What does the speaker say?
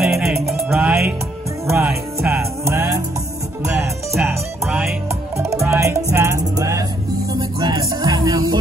8, right, right, tap, left, left, tap, right, right, tap, left, left, tap. Now.